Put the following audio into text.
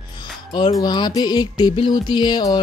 और वहाँ पे एक टेबल होती है और।